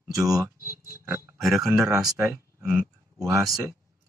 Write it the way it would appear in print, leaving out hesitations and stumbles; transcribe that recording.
जो भैरवखंडा रास्ता है वहाँ से।